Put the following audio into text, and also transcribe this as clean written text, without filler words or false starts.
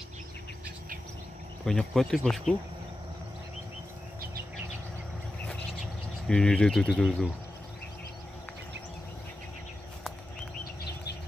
Banyak banget ya bosku. Ini tuh.